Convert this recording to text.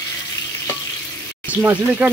इस मछली का।